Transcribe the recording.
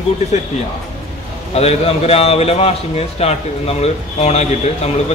കൂട്ടി സെറ്റ് ചെയ്യാം. അതായത് നമുക്ക് രാവിലെ വാഷിങ് സ്റ്റാർട്ട് നമ്മൾ ഓണാക്കിയിട്ട് നമ്മളിപ്പോൾ.